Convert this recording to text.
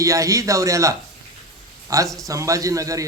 याही दौऱ्याला आज संभाजीनगर.